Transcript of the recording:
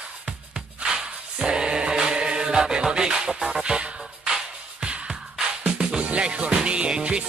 C'est l'apérobic. Toute la journée, j'ai